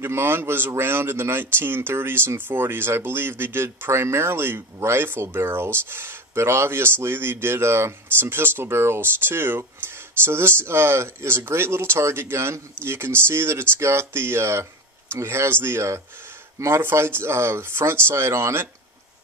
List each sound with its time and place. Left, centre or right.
0.0 s speech: right